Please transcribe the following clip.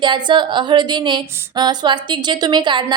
त्याचं हळदीने स्वास्तिक जे तुम्ही काढणार.